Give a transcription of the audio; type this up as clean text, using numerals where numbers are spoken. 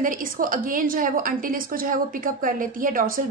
अंदर इसको अगेन जो है वो अंटिल इसको जो है वो पिकअप कर लेती है डॉर्सल।